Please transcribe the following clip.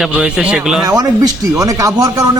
রয়েছে সেগুলো। হ্যাঁ, অনেক বৃষ্টি, অনেক আবহাওয়ার কারণে।